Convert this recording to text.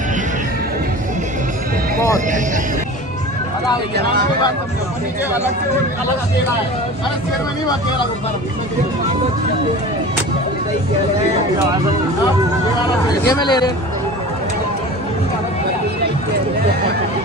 बहुत। नीचे अलग से अलग अकेला है। अरे शेर में नहीं अकेला घूमता। हल्के में ले रहे।